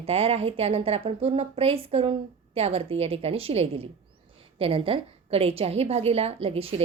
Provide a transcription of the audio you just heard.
तयार आहे. त्यानंतर आपण पूर्ण प्रेस करून त्यावरती या ठिकाणी शिलाई दिली. त्यानंतर कडेच्याही भागेला लगेच शिलाई.